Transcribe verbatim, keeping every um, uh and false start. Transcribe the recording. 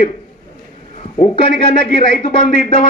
ఒక్కనికన్నా ఈ రైతు బంధు ఇద్దాం.